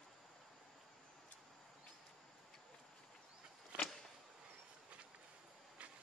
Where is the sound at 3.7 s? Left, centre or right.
Right.